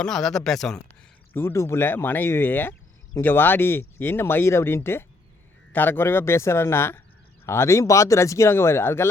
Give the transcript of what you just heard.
அதை தான் பேசணும். யூடியூப்பில் மனைவியை இங்கே வாடி என்ன மயிர் அப்படின்ட்டு தரக்குறைவாக பேசுகிறேன்னா அதையும் பார்த்து ரசிக்கிறாங்க பாரு. அதுக்கெல்லாம்.